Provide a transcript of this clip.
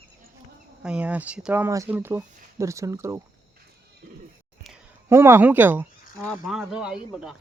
અહીંયા શીતળામાં છે મિત્રો, દર્શન કરો. હું માં શું કહેવો? હા, ભાણા તો આવી બધા.